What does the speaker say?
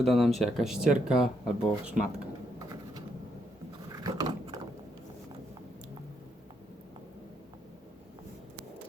Przyda nam się jakaś ścierka albo szmatka.